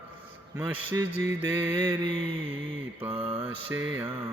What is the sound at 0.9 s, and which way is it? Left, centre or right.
Speech, centre.